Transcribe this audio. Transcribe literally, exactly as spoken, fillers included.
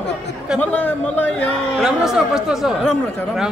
मलाई मलाई राम्रो छ, कस्तो छ? राम्रो छ, राम्रो।